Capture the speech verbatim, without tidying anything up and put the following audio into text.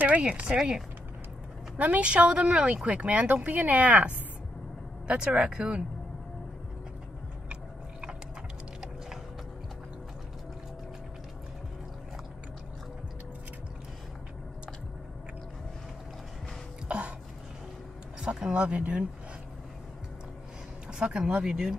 Sit right here. Sit right here. Let me show them really quick, man. Don't be an ass. That's a raccoon. Ugh. I fucking love you, dude. I fucking love you, dude.